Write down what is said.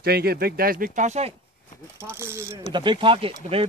Can you get a big dad's big flashlight? Which pocket is it in? The big pocket, the very